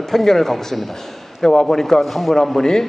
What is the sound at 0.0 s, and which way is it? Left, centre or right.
A man's voice, centre.